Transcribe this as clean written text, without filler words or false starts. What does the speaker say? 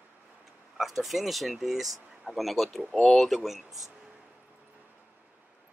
After finishing this, I'm going to go through all the windows.